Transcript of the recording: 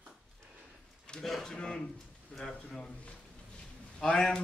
Good afternoon. Good afternoon. I am